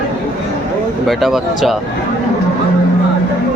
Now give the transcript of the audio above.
বেটা বাচ্চা।